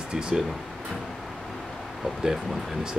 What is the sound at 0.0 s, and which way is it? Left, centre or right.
Speech, centre.